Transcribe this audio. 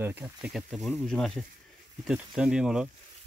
Katta-katta bo'lib, уже mana shu bitta tupdan bemalol.